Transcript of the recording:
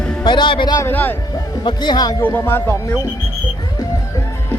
ไปได้ไปได้ไปได้ เมื่อกี้ห่างอยู่ประมาณ 2 นิ้ว